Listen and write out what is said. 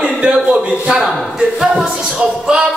Nde wo bi taramo. The purposes of God.